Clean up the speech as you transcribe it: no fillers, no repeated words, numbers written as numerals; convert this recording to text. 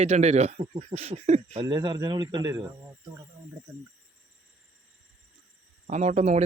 കയറ്റേണ്ടി വരുമോ? വലിയ സർജനെ വിളിക്കേണ്ടി വരുമോ? ഇവിടെ തന്നെ. ആ നോട്ടം ഓടി.